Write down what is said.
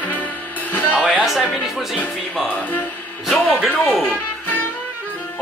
Aber erst ein wenig Musik, wie immer. So, genug.